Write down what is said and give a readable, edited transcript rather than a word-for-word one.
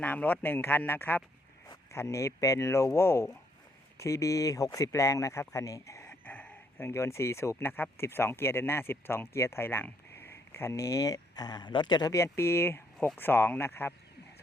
นามรถหนึ่งคันนะครับ คันนี้เป็นโลโว TB 60 แรงนะครับคันนี้ เครื่องยนต์ 4 สูบนะครับ 12 เกียร์เดินหน้า 12 เกียร์ถอยหลัง คันนี้ รถจดทะเบียนปี 62 นะครับ